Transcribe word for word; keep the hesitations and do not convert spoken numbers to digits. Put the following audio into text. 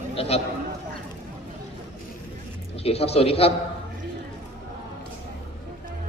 นะครับ โอเคครับ สวัสดีครับ